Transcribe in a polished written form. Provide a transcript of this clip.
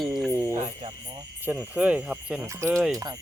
กล้าจับบ่ เช่นเคยครับ เช่นเคย